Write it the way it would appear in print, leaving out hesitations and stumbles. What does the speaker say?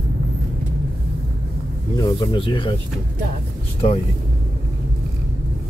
No, zamiast jechać, to Tak. stoi.